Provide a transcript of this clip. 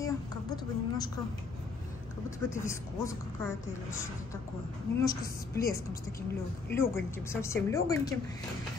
Как будто бы немножко, как будто бы это вискоза какая-то или что-то такое. Немножко с блеском, с таким легоньким, совсем легоньким.